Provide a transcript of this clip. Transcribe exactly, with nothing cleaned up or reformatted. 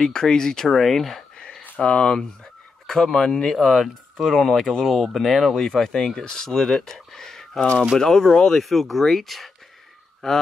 Crazy terrain. Um, cut my uh, foot on like a little banana leaf, I think, that slid it. Um, but overall, they feel great.